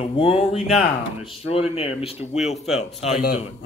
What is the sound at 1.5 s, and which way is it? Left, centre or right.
A man's voice, left.